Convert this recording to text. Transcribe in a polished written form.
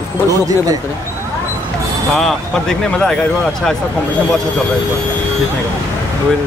रोज जीते। हाँ, पर देखने में मजा आएगा इस बार। अच्छा, ऐसा कॉम्पिटिशन बहुत अच्छा चल रहा है इस बार जीतने का।